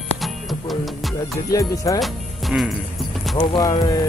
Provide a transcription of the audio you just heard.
যেতিয়াই বিচাৰে ঘৰৰ পৰা।